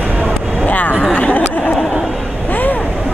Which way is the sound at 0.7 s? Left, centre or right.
Left.